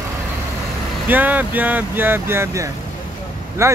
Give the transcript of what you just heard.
Bien, bien, bien, bien, bien. Là,